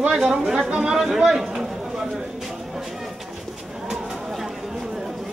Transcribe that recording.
भाई गरम खटका मारो भाई।